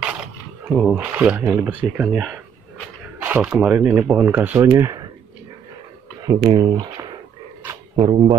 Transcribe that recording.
Oh, sudah yang dibersihkan ya. Kalau kemarin ini pohon kasonya merumba.